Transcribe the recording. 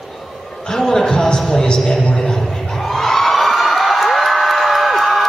I want to cosplay as Edward Elric.